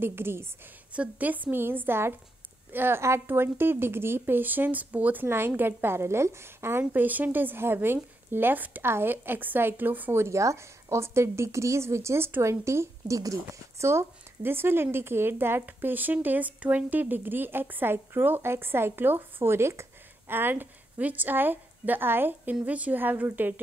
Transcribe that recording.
Degrees. So this means that at 20 degree patient's both line get parallel and patient is having left eye excyclophoria of the degrees which is 20 degree. So this will indicate that patient is 20 degree excyclophoric, and which eye, the eye in which you have rotated.